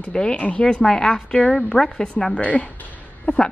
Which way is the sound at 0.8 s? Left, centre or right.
Centre.